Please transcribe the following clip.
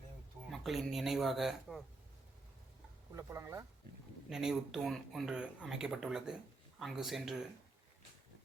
மக்களின் நினைவாக உள்ள போலாங்களா? நினைவு தூண் ஒன்று அமைக்கப்பட்டுள்ளது. அங்கு சென்று.